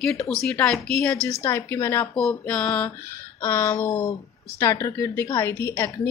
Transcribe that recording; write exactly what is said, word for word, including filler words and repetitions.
Kit उसी type की है जिस टाइप की मैंने आपको आ, आ, वो स्टार्टर किट दिखाई थी एक्ने।